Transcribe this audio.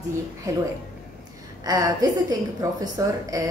Helwan. Visiting professor.